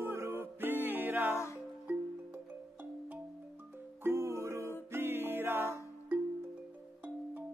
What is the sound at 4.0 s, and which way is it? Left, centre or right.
Music, right.